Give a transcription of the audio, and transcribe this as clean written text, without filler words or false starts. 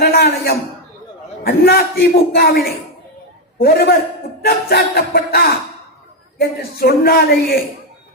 சரணாலயம் அண்ணா திமுகவிலே ஒருவர் குற்றம் சாட்டப்பட்டார் என்று சொன்னாலேயே.